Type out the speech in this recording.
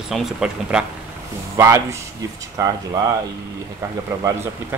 Você pode comprar vários gift cards lá e recarga para vários aplicativos.